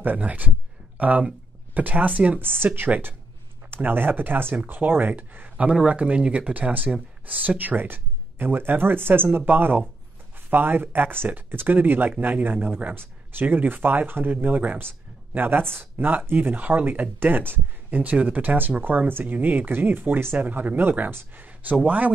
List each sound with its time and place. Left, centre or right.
0.0 s speech: right
2.6 s speech: right
12.5 s speech: right
12.9 s speech: right
14.3 s speech: right
15.3 s speech: right
21.4 s a sound: right
21.8 s speech: right